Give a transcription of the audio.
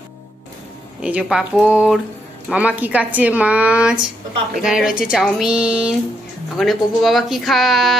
এই যে পাঁপড়, মামা কি খাচ্ছে মাছ, এখানে রয়েছে চাউমিন, ওখানে পপু বাবা কি খায়।